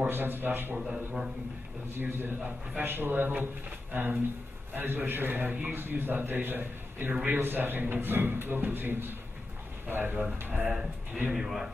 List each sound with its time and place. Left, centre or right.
0.1 s a man's voice: right
0.7 s speech: centre
2.0 s a man's voice: right
11.3 s speech: centre